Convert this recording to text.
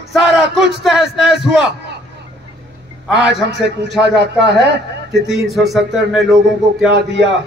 सारा कुछ तहस नहस हुआ। आज हमसे पूछा जाता है कि 370 ने लोगों को क्या दिया।